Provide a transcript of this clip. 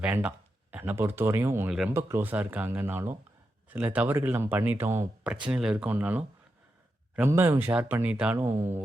வேண்டாம். என்னை பொறுத்தவரையும் உங்களுக்கு ரொம்ப க்ளோஸாக இருக்காங்கன்னாலும், சில தவறுகள் நம்ம பண்ணிட்டோம், பிரச்சனையில் இருக்கோம்னாலும், ரொம்ப ஷேர் பண்ணிட்டாலும்.